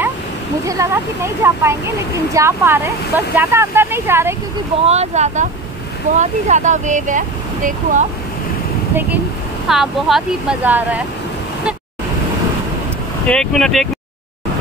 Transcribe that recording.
मुझे लगा कि नहीं जा पाएंगे, लेकिन जा पा रहे हैं। बस ज़्यादा अंदर नहीं जा रहे क्योंकि बहुत ही ज़्यादा वेव है, देखो आप। लेकिन हाँ, बहुत ही मज़ा आ रहा है। एक मिनट, एक।